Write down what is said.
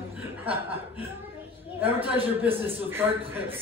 Advertise your business with car clips.